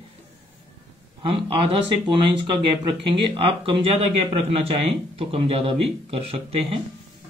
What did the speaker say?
हम आधा से पौना इंच का गैप रखेंगे। आप कम ज्यादा गैप रखना चाहें तो कम ज्यादा भी कर सकते हैं।